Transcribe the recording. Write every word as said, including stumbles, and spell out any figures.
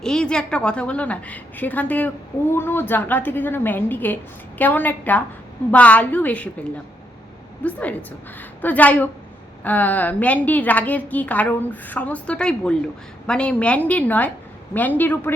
এই যে একটা কথা বললো না, সেখান থেকে কোনো জায়গা থেকে যেন ম্যান্ডিকে কেমন একটা বালু বেশি ফেললাম, বুঝতে পেরেছো? তো যাই হোক, ম্যান্ডির রাগের কি কারণ সমস্তটাই বললো, মানে ম্যান্ডির নয়, ম্যান্ডির উপরে।